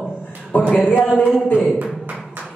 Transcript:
Porque realmente.